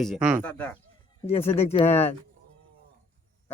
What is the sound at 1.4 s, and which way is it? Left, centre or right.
Speech, left.